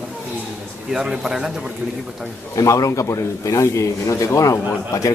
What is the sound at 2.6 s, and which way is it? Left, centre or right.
A man's voice, left.